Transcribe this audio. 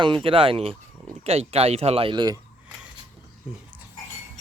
นี่ก็ได้นี่ไม่ใกล้ไกลเท่าไหร่เลย